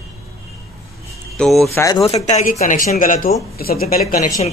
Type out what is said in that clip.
तो शायद हो सकता है कि कनेक्शन गलत हो, तो सबसे पहले कनेक्शन।